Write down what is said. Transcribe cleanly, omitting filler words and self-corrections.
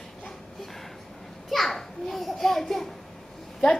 Ciao. Ciao, ciao.